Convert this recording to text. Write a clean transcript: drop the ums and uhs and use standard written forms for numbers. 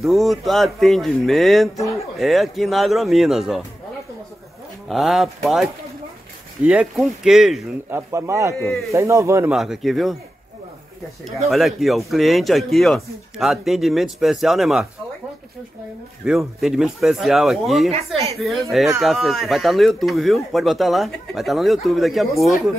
Produto, atendimento é aqui na Agrominas, ó. Rapaz, e é com queijo. Rapaz, Marco, tá inovando, Marco, aqui, viu? Olha aqui, ó, o cliente aqui, ó. Atendimento especial, né, Marco? Viu? Atendimento especial aqui. Com certeza. É, café. Vai estar no YouTube, viu? Pode botar lá. Vai estar lá no YouTube daqui a pouco.